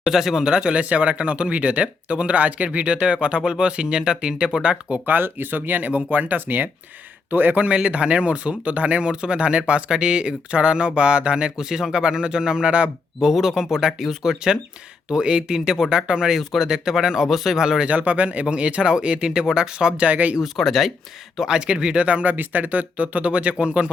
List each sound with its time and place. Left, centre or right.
0.1 s speech: centre
0.4 s speech: right
5.0 s speech: right
7.8 s speech: right
11.6 s speech: centre
13.3 s speech: centre
17.6 s speech: centre
17.8 s speech: right
20.0 s speech: right
20.4 s speech: centre
21.4 s speech: right
22.0 s speech: right